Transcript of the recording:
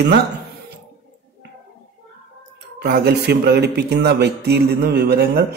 പ്രാഗൽഭ്യം പ്രകടിപ്പിക്കുന്ന വ്യക്തിയിൽ നിന്നും വിവരങ്ങൾ.